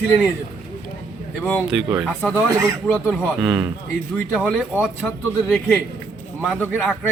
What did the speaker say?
মিছিলে নিয়ে যেত এবং আসাদ হল এবং পুরাতন হল, এই দুইটা হলে অছাত্রদের রেখে মাদকের আখড়া।